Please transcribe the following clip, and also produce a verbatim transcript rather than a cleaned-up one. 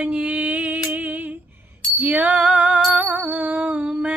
ညီကြော